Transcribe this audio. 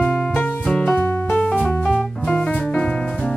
(no speech)